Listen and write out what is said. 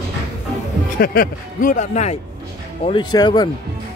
Good at night. Only 7.